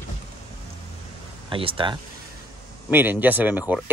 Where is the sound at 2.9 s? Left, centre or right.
Centre.